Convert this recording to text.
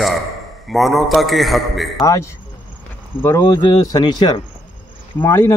मानवता के हक में। आज बरोज शनिचर माली।